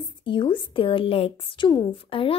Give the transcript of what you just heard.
Use their legs to move around.